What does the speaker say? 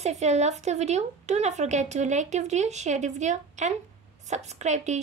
If you love the video, do not forget to like the video, share the video and subscribe the